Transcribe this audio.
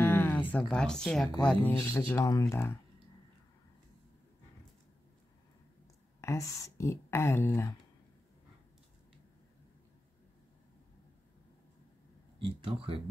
Zobaczcie, jak ładnie już wygląda. S i L. I to chyba.